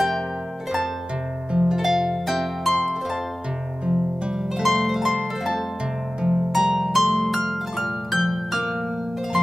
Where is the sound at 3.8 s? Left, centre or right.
Right.